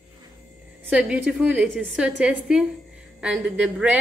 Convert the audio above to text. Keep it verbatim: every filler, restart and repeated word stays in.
So beautiful, it is so tasty, and the bread.